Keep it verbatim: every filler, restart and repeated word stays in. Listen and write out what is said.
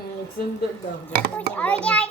Sundo daw.